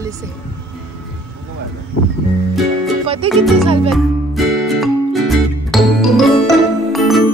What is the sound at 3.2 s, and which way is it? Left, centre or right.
Music, centre.